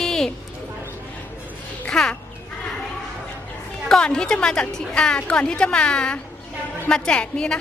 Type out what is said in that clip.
ค่ะ ก่อนที่จะมาจากที่ก่อนที่จะมาแจกนี่นะ